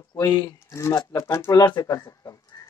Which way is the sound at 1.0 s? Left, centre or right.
Left.